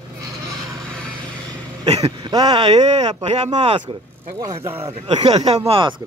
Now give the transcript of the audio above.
Aê, rapaz, e a máscara? Tá guardada. Cadê a máscara?